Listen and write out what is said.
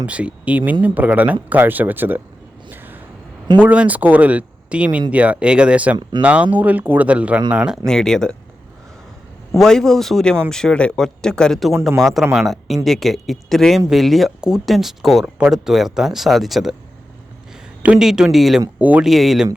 ഈ മിന്നും പ്രകടനം കാഴ്ചവെച്ചത്. മുഴുവൻ സ്കോറിൽ ടീം ഇന്ത്യ ഏകദേശം 400-ൽ കൂടുതൽ റണ്ണാണ് നേടിയത്. വൈഭവ് സൂര്യവംശിയുടെ ഒറ്റ കരുത്തുകൊണ്ട് മാത്രമാണ് ഇന്ത്യക്ക് ഇത്രയും വലിയ കൂറ്റൻ സ്കോർ പടുത്തുയർത്താൻ സാധിച്ചത്. ട്വന്റി-20യിലും ODIയിലും.